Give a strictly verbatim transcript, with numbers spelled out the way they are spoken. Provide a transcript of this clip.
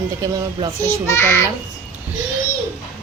থেকে আমি আমার ব্লগটা শুরু করলাম।